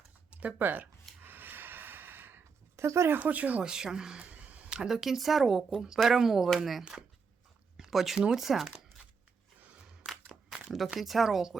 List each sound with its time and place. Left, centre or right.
0.3 s a sound: right
0.6 s speech: right
1.2 s snort: right
2.7 s speech: right
3.2 s speech: right
3.6 s speech: centre
4.8 s speech: centre
6.9 s speech: centre
7.9 s speech: centre
10.2 s crumpling: centre
10.9 s speech: centre